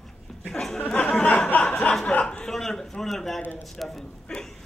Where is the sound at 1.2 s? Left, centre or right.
Left.